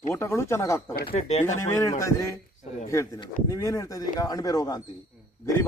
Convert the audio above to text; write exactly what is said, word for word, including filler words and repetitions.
ತೋಟಗಳು ಚೆನ್ನಾಗ್ ಆಗ್ತವೆ. ಈಗ ನೀವೇನ್ ಹೇಳ್ತಾ ಇದ್ರಿ ಹೇಳ್ತೀನಿ ನಾನು. ನೀವೇನ್ ಹೇಳ್ತಾ ಇದ್ರಿ ಈಗ ಅಣಬೆ ರೋಗ ಅಂತೀವಿ, ಗರಿ.